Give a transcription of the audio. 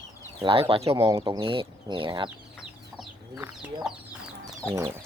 หลายกว่าชั่วโมงตรงนี้นี่นะครับ นี่